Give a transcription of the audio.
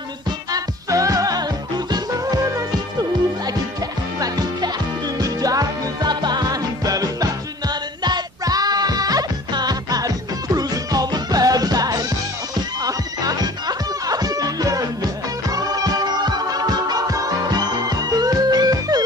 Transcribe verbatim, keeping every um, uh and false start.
Me some action, cruising on nice and smooth like a cat, like a cat in the darkness. I find satisfaction on a night ride, cruising on the bad side. Yeah, yeah.